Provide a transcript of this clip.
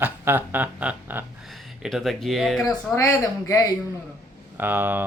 এটাতে গিয়ে একেবারে সরাই দেখুন গায়ে মনে।